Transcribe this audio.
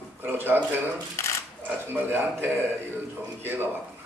그리고 저한테는 정말 내한테 이런 좋은 기회가 왔구나.